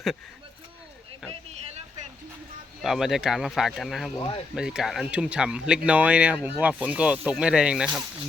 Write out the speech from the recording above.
ครับ ก็เอาบรรยากาศมาฝากกันนะครับผมบรรยากาศอันชุ่มฉ่ำเล็กน้อยนะครับผมเพราะว่าฝนก็ตกไม่แรงนะครับ